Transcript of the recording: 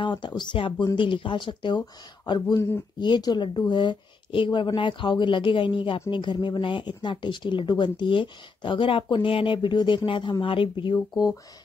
होता है उससे आप बूंदी निकाल सकते हो। और ये जो लड्डू है एक बार बनाए खाओगे लगेगा ही नहीं कि आपने घर में बनाया, इतना टेस्टी लड्डू बनती है। तो अगर आपको नया नया वीडियो देखना है तो हमारे वीडियो को।